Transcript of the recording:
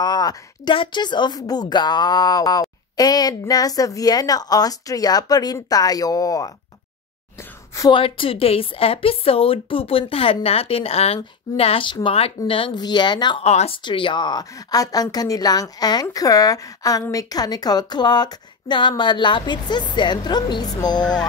Duchess of Bugaw. And nasa Vienna, Austria pa rin tayo. For today's episode, pupuntahan natin ang Naschmarkt ng Vienna, Austria at ang kanilang anchor, ang mechanical clock na malapit sa sentro mismo.